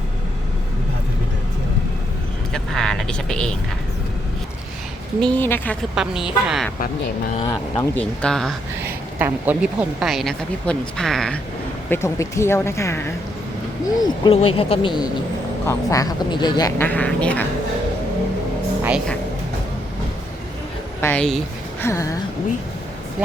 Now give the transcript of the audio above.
พาเธอไปเดินเที่ยว จะพาแล้วดิฉันไปเองค่ะ นี่นะคะคือปั๊มนี้ค่ะ ปั๊มใหญ่มาก น้องหญิงก็ตามก้นพี่พลไปนะคะ พี่พลพาไปทงไปเที่ยวนะคะ นี่กล้วยเขาก็มีของฝากเขาก็มีเยอะแยะนะคะ เนี่ยค่ะ ไปค่ะ ไปหาอุ้ย